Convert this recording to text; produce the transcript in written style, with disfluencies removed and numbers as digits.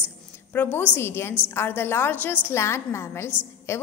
Proboscideans are the largest land mammals ever